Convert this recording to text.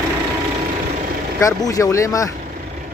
Kar bu ziau le ma.